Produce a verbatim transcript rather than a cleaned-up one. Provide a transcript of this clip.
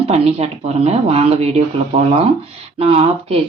பண்ணி காட்ட போகிறேங்க. வாங்க வீடியோக்குள்ளே போகலாம். நான் ஆஃப் கேஜி.